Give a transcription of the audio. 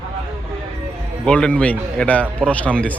Golden wing, এটা পরশ নাম দিছে।